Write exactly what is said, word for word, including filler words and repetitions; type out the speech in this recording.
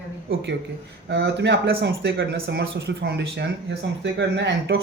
Okay okay अ, तुम्ही आपल्या संस्थेकडनं, समर्थ social foundation या संस्थेकडनं अँटॉक्स.